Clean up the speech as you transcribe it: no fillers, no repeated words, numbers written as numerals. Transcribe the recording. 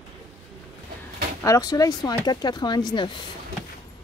Alors ceux-là, ils sont à 4,99.